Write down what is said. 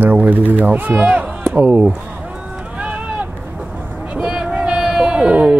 Their way to the outfield. Oh. Oh.